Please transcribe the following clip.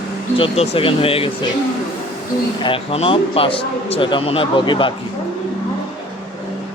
14 second হয়ে গেছে, এখনও 5-6টা মনে হয় বগি বাকি।